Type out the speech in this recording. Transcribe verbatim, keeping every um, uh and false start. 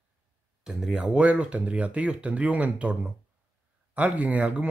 Tendría abuelos, tendría tíos, tendría un entorno. Alguien en algún